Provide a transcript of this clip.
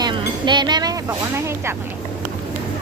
มเดนแม่ไม่บอกว่าไม่ให้จับไง